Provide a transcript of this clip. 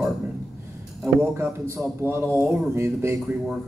Apartment. I woke up and saw blood all over me, the bakery worker.